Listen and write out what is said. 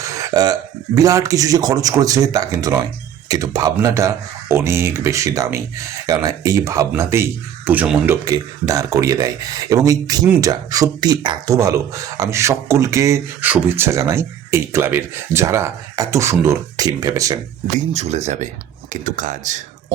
বিরাট কিছু যে খরচ করেছে তা কিন্তু নয়, কিন্তু ভাবনাটা অনেক বেশি দামি, কেননা এই ভাবনাতেই পুজো মণ্ডপকে দাঁড় করিয়ে দেয়। এবং এই থিমটা সত্যি এত ভালো, আমি সকলকে শুভেচ্ছা জানাই এই ক্লাবের যারা এত সুন্দর থিম ভেবেছেন। দিন চলে যাবে, কিন্তু কাজ।